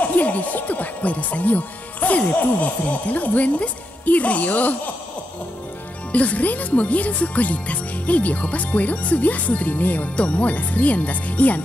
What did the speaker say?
Y el viejito pascuero salió, se detuvo frente a los duendes y rió. Los renos movieron sus colitas. El viejo pascuero subió a su trineo, tomó las riendas y